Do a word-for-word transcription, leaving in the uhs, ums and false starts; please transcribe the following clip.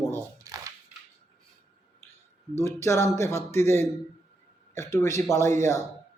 বড়। দুধ চা রানতে ফাত্তি দেন একটু বেশি বাড়াইয়া।